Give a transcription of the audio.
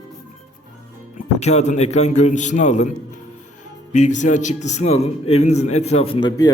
Bu kağıdın ekran görüntüsünü alın. Bilgisayar çıktısını alın. Evinizin etrafında bir